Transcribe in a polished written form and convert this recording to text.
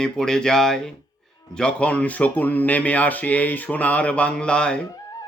পড়ে যায়, যখন শকুন নেমে আসে এই সোনার বাংলায়।